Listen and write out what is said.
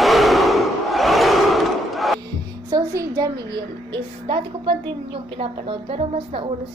So, si Jamil is, dati ko pa din yung pinapanood, pero mas nauna.